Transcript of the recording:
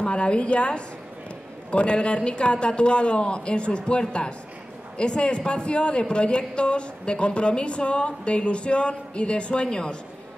Maravillas, con el Guernica tatuado en sus puertas. Ese espacio de proyectos, de compromiso, de ilusión y de sueños.